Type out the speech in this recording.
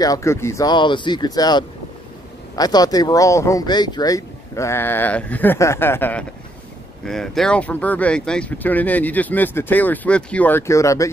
Scout cookies. All the secrets out. I thought they were all home baked, right? Yeah. Daryl from Burbank, thanks for tuning in. You just missed the Taylor Swift QR code. I bet